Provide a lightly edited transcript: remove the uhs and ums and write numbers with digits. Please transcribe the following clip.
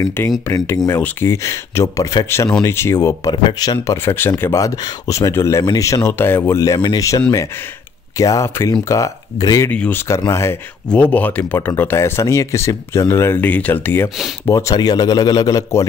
Printing में उसकी जो परफेक्शन होनी चाहिए वो परफेक्शन के बाद उसमें जो लेमिनेशन होता है वो लेमिनेशन में क्या फिल्म का ग्रेड यूज़ करना है वो बहुत इंपॉर्टेंट होता है। ऐसा नहीं है कि सिर्फ जनरल एलडी ही चलती है, बहुत सारी अलग अलग